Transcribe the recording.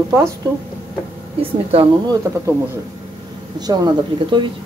Пасту и сметану. Но это потом уже. Сначала надо приготовить.